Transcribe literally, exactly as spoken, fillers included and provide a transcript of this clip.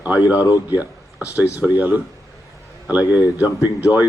ఆయురారోగ్య అష్టైశ్వర్యాలు, అలాగే జంపింగ్ జాయ్.